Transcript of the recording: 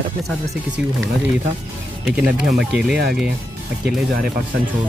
अपने साथ वैसे किसी को होना चाहिए था, लेकिन अभी हम अकेले आ गए हैं, अकेले जा रहे हैं पाकिस्तान छोड़।